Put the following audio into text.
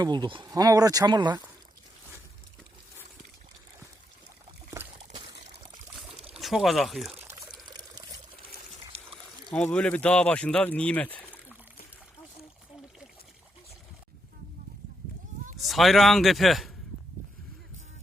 Bulduk. Ama burası çamurla. Çok az akıyor. Ama böyle bir dağ başında nimet. Sayrağın Tepe.